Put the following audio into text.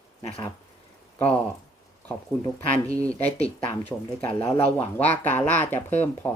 นะครับ ก็ขอบคุณทุกท่านที่ได้ติดตามชมด้วยกัน แล้วเราหวังว่ากาล่าจะเพิ่มพอร์ต